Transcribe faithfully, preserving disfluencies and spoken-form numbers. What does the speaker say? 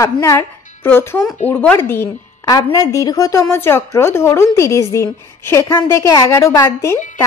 আপনার প্রথম উর্বর দিন। আপনার দীর্ঘতম চক্র ধরুন তিরিশ দিন, সেখান থেকে এগারো বাদ দিন।